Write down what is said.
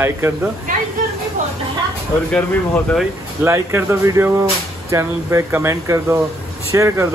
Like कर दो। गर्मी बहुत है। और गर्मी बहुत है भाई, लाइक कर दो वीडियो को, चैनल पे कमेंट कर दो, शेयर कर दो।